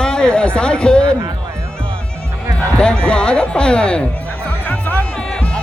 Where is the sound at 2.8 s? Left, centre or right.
Centre.